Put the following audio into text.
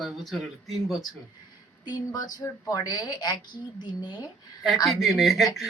কয় বছর হলো? 3 বছর। 3 বছর পরে একই দিনে। একই দিনে। একই।